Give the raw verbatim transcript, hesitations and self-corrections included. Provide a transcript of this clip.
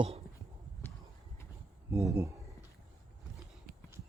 오.